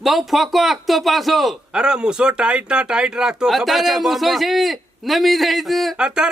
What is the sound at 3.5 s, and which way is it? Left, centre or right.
Speech, centre.